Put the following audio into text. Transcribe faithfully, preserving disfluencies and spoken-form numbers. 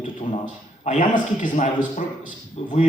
Тут у нас. А я наскільки знаю, ви, спро- ви.